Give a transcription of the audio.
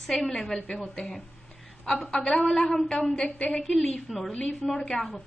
Same level पे होते हैं। अब अगला वाला हम टर्म देखते हैं कि leaf node. Leaf node क्या होता